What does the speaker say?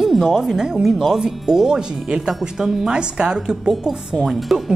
Mi 9, né? O Mi 9 hoje ele tá custando mais caro que o Pocophone.